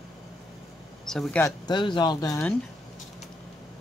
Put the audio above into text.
So we got those all done.